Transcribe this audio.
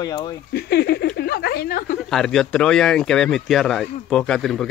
Hoy. No, casi no. Ardió Troya en que ves mi tierra. Vos, Catherine, ¿por qué?